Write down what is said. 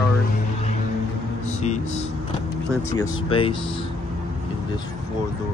Power seats, plenty of space in this four-door.